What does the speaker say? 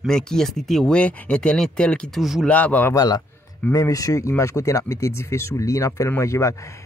Men kiyès li te wè, entèl entèl ki toujou la, vwala. Men mesye, imaj kote n ap mete dife sou li, n ap fè l manje bagay.